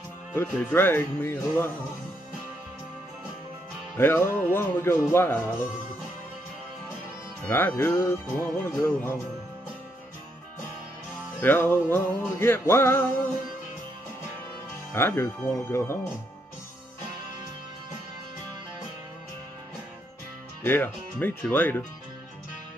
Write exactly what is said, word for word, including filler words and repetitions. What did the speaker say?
but they drag me along. They all wanna go wild, and I just wanna go home. They all wanna get wild, I just wanna go home. Yeah, meet you later.